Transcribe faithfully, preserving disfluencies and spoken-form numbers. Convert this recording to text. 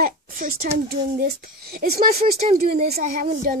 First time doing this. It's my first time doing this. I haven't done